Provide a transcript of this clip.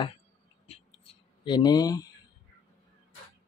Ini.